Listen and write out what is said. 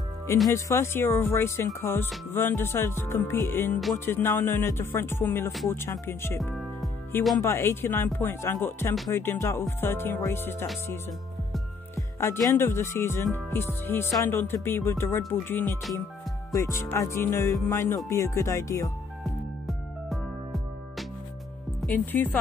In his first year of racing cars, Vergne decided to compete in what is now known as the French Formula 4 Championship. He won by 89 points and got 10 podiums out of 13 races that season. At the end of the season, he signed on to be with the Red Bull Junior team, which, as you know, might not be a good idea. In